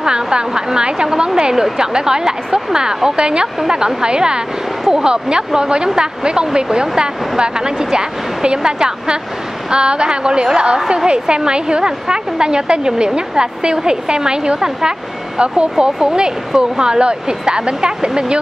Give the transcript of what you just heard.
Hoàn toàn thoải mái trong cái vấn đề lựa chọn cái gói lãi suất mà ok nhất, chúng ta cảm thấy là phù hợp nhất đối với chúng ta, với công việc của chúng ta và khả năng chi trả thì chúng ta chọn ha. Cửa hàng của Liễu là ở siêu thị xe máy Hiếu Thành Phát, chúng ta nhớ tên dùm Liễu nhé, là siêu thị xe máy Hiếu Thành Phát ở khu phố Phú Nghị, phường Hòa Lợi, thị xã Bến Cát, tỉnh Bình Dương.